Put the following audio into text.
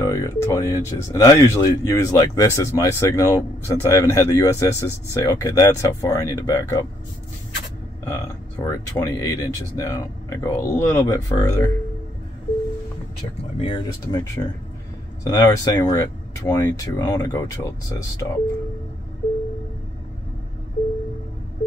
You got 20 inches. And I usually use like this as my signal, since I haven't had the USS, to say, okay, that's how far I need to back up. So we're at 28 inches now. I go a little bit further. Check my mirror just to make sure. So now we're saying we're at 22. I want to go till it says stop.